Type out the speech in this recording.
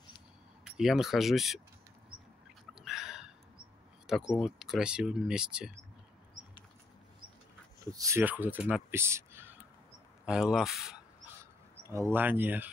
Я нахожусь в таком вот красивом месте. Тут сверху вот эта надпись I love Alanya.